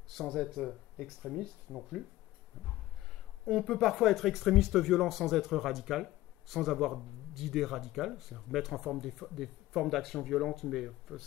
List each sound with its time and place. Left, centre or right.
0.1 s speech: centre
3.4 s speech: centre